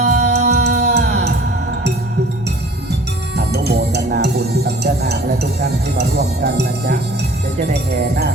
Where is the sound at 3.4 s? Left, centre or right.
Right.